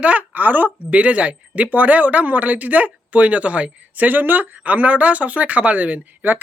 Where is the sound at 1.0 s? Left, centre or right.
Right.